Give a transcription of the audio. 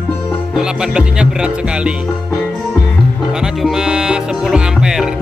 Untuk 18 inchnya berat sekali karena cuma 10 ampere.